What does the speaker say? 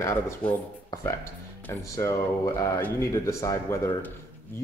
Out of this world effect. And so you need to decide whether you